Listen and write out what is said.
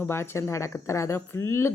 ಭಾಳ ಚಂದ ಹಾಡಾಕತ್ತಾರ. ಆದ್ರೆ ಫುಲ್.